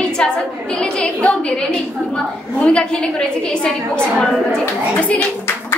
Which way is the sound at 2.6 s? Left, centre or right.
Centre.